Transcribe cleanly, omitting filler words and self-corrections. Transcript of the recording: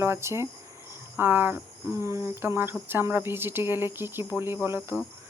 আছে। আর তোমার হচ্ছে আমরা ভিজিটে গেলে কি কি বলি বলো তো?